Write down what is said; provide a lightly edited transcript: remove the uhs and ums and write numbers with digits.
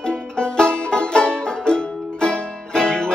Did you